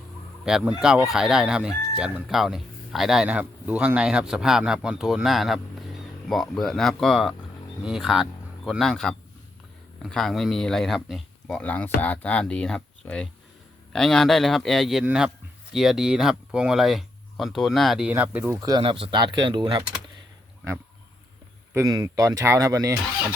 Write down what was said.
89,000ก็ขายได้นะครับนี่89,000นี่ขายได้นะครับ ดูข้างในครับสภาพนะครับคอนโทรลหน้านะครับ เบาะเบือนะครับก็มีขาดคนนั่งขับ ข้างๆไม่มีอะไรครับนี่เบาะหลังสะอาดสะอ้านดีนะครับ สวย ใช้งานได้เลยครับแอร์เย็นนะครับ เกียร์ดีนะครับพวงมาลัยคอนโทรลหน้าดีนะครับ ไปดูเครื่องนะครับสตาร์ทเครื่องดูนะครับ เพิ่งตอนเช้านะครับวันนี้ตอน